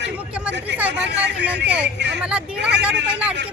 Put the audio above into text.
मुख्यमंत्री साहेबांना विनंती आहे, आम्हाला 1,500 रुपये लाडकी.